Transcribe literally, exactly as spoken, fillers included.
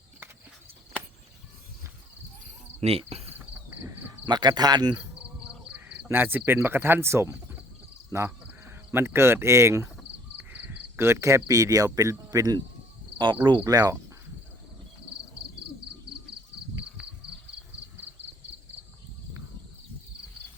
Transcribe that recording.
นี่ มักกะทัน น่าจะเป็นมักกะทันสม เนาะ มันเกิดเอง เกิดแค่ปีเดียวเป็นเป็น ออกลูกแล้ว